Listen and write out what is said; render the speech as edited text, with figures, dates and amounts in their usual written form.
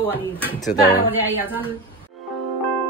अनि त्यो त हो। 12 बजे आइहाल्छन्।